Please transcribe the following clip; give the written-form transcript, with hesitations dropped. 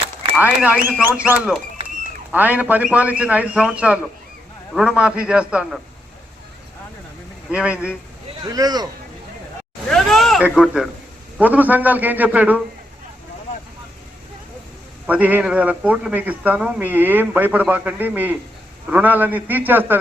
ఆయన 5 సంవత్సరాల్లో, ఆయన పరిపాలించిన 5 సంవత్సరాల్లో రుణమాఫీ చేస్తా అన్నాడు. ఏమైంది? ఎగ్గొట్టాడు. పొదుపు సంఘాలకి ఏం చెప్పాడు? 15,000 కోట్లు మీకు ఇస్తాను, మీ ఏం భయపడబాకండి, మీ రుణాలన్నీ తీర్చేస్తాను.